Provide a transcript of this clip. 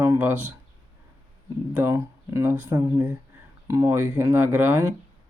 Was do następnych moich nagrań.